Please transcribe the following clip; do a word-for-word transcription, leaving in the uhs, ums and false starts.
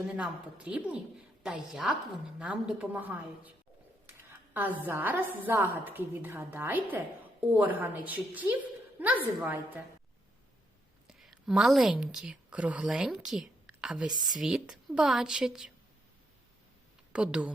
Вони нам потрібні та як вони нам допомагають. А зараз загадки відгадайте, органи чуттів називайте. Маленькі, кругленькі, а весь світ бачить. Подумай.